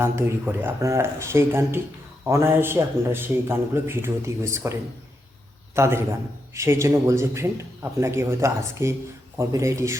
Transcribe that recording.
গান তৈরি করে, আপনারা সেই গানটি অনায়াসে আপনারা সেই গানগুলো ভিডিওতে ইউজ করেন তাদের গান। সেই জন্য বলছি ফ্রেন্ড, আপনাকে হয়তো আজকে কপিরাইট ইস্যু।